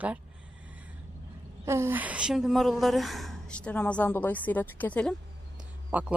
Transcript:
Şimdi marulları işte Ramazan dolayısıyla tüketelim. Bakla.